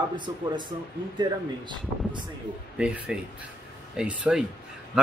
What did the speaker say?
Abre seu coração inteiramente para o Senhor. Perfeito. É isso aí.